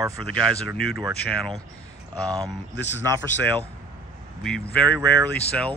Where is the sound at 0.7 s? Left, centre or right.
Left.